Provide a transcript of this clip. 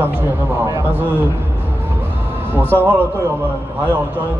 像去年那么好，但是我身后的队友们还有教练。